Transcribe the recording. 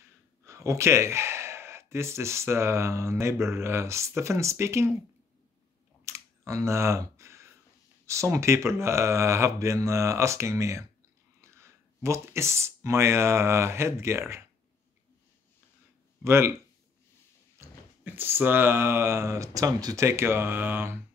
Okay, this is neighbor Steffen speaking. And some people have been asking me, what is my headgear? Well, it's time to take a